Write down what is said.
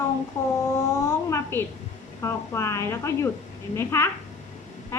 รงโค้งมาปิดคอควายแล้วก็หยุดเห็นไหมคะ